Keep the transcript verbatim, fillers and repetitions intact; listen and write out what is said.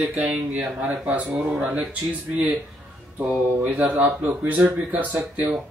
कहेंगे हमारे पास और और अलग चीज़ भी है, तो इधर आप लोग विजिट भी कर सकते हो।